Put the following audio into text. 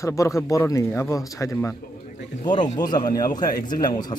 Borok khe boroni abo saide man? Borok bo jagani abo khe exactly ang.